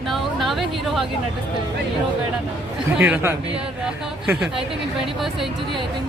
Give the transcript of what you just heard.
ನಾವೇ ಹೀರೋ ಆಗಿ ನಟಿಸ್ತೇವೆ, ಹೀರೋ ಬೇಡ ನಾವು. I think in 21st century, I think.